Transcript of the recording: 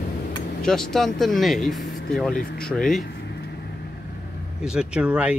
Just underneath the olive tree is a geranium.